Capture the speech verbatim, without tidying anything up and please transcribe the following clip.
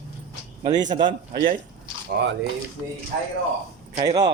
Malinis na doon? Ayay? Oh, linis ni Cairo. Cairo.